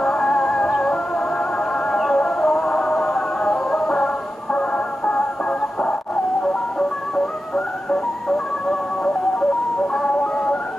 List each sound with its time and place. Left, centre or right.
0.0 s music: centre
7.5 s music: centre